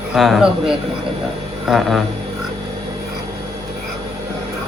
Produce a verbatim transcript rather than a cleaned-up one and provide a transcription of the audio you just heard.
ஆ. கூட குறைய. ஆ ஆ.